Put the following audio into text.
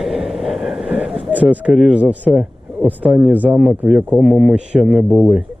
Це, скоріш за все, останній замок, в якому ми ще не були.